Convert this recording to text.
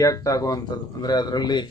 React ಆಗುವಂಥದ್ದು. ಅಂದರೆ ಅದರಲ್ಲಿ.